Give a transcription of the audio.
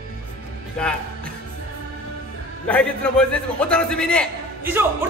じゃあ来月のボイスレッスンもお楽しみに。以上。俺。